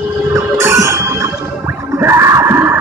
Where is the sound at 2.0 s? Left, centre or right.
Right.